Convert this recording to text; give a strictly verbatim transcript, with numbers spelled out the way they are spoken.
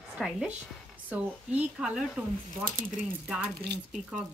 Stylish. So ఈ colour tones, bottle greens, dark greens, peacock.